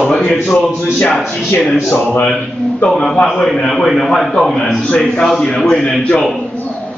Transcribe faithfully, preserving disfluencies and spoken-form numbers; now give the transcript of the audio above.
守恒律的作用之下，机械能守恒，动能换位能，位能换动能，所以高点的位能就。